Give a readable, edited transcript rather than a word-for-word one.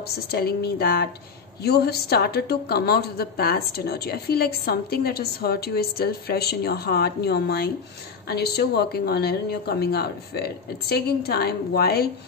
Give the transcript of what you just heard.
Is telling me that you have started to come out of the past energy. I feel like something that has hurt you is still fresh in your heart, in your mind, and you're still working on it and you're coming out of it. It's taking time. While